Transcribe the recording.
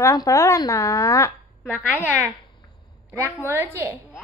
Pelan-pelan, Nak. Makanya. Teriak mulu, Ci.